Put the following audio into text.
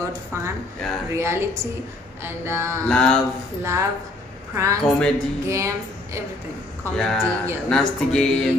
Fun, reality, and love, love, pranks, comedy, games, everything. Comedy, yeah, nasty comedy.